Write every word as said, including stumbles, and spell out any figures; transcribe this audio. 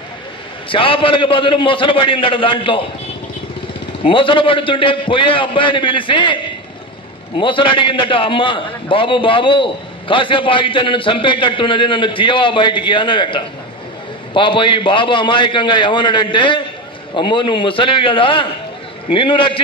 చేపలకు బదులు మొసలు పడిందట దాంట్లో. మొసలు పడుతుంటే పోయే అబ్బాయిని పిలిచి మొసలు అడిగిందట, అమ్మ బాబు బాబు కాసేపు ఆగితే నన్ను చంపేటట్టున్నది, నన్ను తీయవా బయటికి అన్నాడట. పాపం ఈ బాబు అమాయకంగా ఏమన్నాడంటే, అమ్మో నువ్వు ముసలివి కదా, నిన్ను రక్షి.